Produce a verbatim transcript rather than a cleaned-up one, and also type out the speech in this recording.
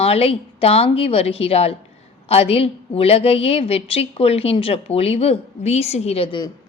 மாலை தாங்கி வருகிறாள். அதில் உலகையே வெற்றி கொள்கின்ற பொலிவு வீசுகிறது.